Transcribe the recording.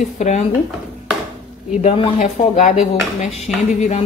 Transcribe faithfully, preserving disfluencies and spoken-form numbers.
Frango e dando uma refogada, eu vou mexendo e virando.